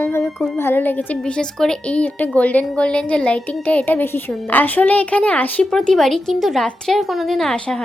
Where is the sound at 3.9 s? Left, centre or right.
Left.